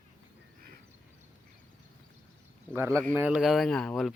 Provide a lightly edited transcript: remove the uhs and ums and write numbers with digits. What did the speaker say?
గొర్రెలకు మేలు కదా ఇంకా వాళ్ళు.